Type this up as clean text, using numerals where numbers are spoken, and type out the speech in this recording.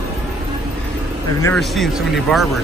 I've never seen so many barbers.